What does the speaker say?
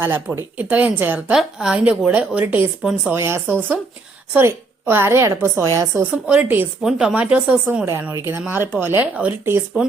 മസാലപ്പൊടി ഇത്രയും ചേർത്ത് അതിന്റെ കൂടെ 1 ടീസ്പൂൺ സോയാ സോസും, അരയടപ്പ് സോയാ സോസും 1 ടീസ്പൂൺ ടൊമാറ്റോ സോസും കൂടെയാണ് ഒഴിക്കുന്നത്. മാറിപ്പോലെ 1 ടീസ്പൂൺ.